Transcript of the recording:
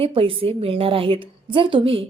पैसे मिळणार आहेत. जर तुम्ही